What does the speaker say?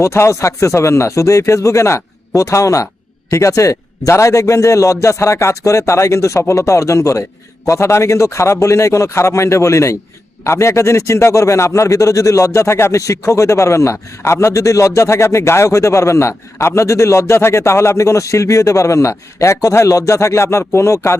কোথাও সাকসেস হবেন না, শুধু এই ফেসবুকে না, কোথাও না, ঠিক আছে? যারাই দেখবেন যে লজ্জা ছাড়া কাজ করে তারাই কিন্তু সফলতা অর্জন করে। কথাটা আমি কিন্তু খারাপ বলি নাই, কোনো খারাপ মাইন্ডে বলি নাই। আপনি একটা জিনিস চিন্তা করবেন, আপনার ভিতরে যদি লজ্জা থাকে আপনি শিক্ষক হইতে পারবেন না, আপনার যদি লজ্জা থাকে আপনি গায়ক হইতে পারবেন না, আপনার যদি লজ্জা থাকে তাহলে আপনি কোনো শিল্পী হইতে পারবেন না। এক কথায় লজ্জা থাকলে আপনার কোনো কাজ।